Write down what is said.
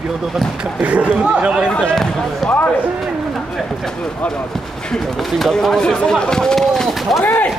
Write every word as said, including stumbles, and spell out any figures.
平等かどうか選ばれるかなってことで。あるある。学校の先生。